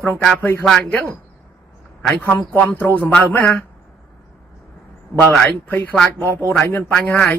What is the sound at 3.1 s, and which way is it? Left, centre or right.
Speech, centre.